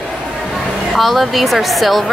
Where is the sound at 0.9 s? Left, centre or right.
Centre.